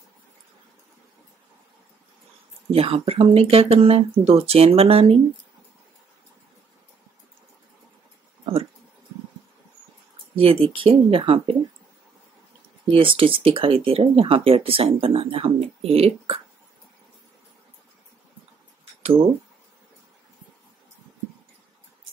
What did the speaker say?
यहाँ पर हमने क्या करना है, 2 चेन बनानी है और ये देखिए यहाँ पे ये स्टिच दिखाई दे रहा है, यहाँ पे डिजाइन बनाना है हमने। 1 2।